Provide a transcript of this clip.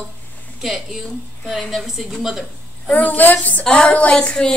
Get you, but I never said you mother. Her lips are like.